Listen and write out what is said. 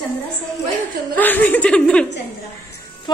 Chandra. Chandra. Chandra.